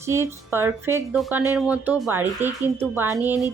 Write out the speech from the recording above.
Chips perfect দোকানের মতো বাড়িতেই কিন্তু বানিয়ে নিতে।